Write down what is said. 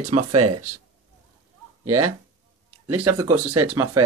To my face. Yeah? At least have the guts to say it to my face.